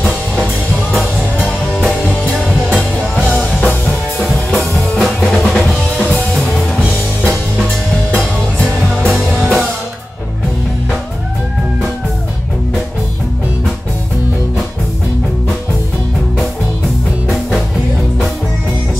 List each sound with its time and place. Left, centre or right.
0.9 s music: centre
9.0 s music: centre